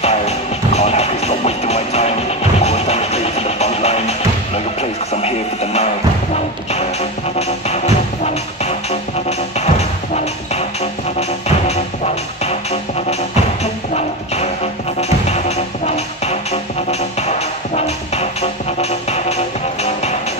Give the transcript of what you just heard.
Five. Can't hack it, stop wasting my time. Cause damage straight to the front line. Know your place, 'cause I'm here for the night.